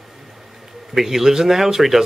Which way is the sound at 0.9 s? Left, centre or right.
Centre.